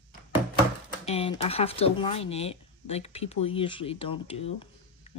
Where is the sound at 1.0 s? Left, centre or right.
Centre.